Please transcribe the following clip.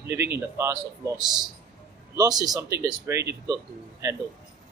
Living in the past of loss. Loss is something that's very difficult to handle.